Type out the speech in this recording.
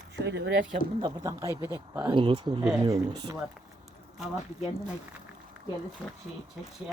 Şöyle örerken bunu da buradan kaybedek bari. Olur olur, niye olmaz. Şöyle duvar. Hava bir kendine gelirse şey çeçeğe.